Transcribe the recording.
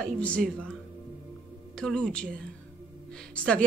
I wzywa. To ludzie. Stawiają.